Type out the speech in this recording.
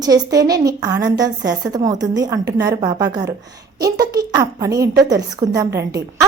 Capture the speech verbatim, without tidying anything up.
చేస్తేనే నీ ఆనందం శాశ్వతమవుతుంది అంటున్నారు బాబాగారు. ఇంతకీ ఆ పని ఏంటో తెలుసుకుందాం రండి. ఆ.